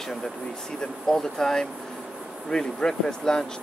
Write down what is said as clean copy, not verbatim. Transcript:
That we see them all the time, really, breakfast, lunch,